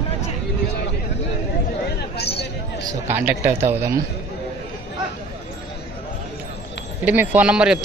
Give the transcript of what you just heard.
So contact అవుతా అవుదాము. అంటే మీ ఫోన్ నెంబర్ చెప్తా.